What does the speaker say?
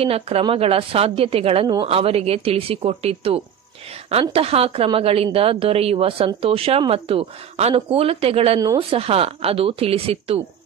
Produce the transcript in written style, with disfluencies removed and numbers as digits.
ಕ್ರಮಗಳ ಸಾಧ್ಯತೆಗಳನ್ನು ಅವರಿಗೆ ತಿಳಿಸಿಕೊಟ್ಟಿತ್ತು. ಅಂತಹ ಕ್ರಮಗಳಿಂದ ದೊರೆಯುವ ಸಂತೋಷ ಮತ್ತು ಅನುಕೂಲತೆಗಳನ್ನೂ ಸಹ ಅದು ತಿಳಿಸಿತ್ತು.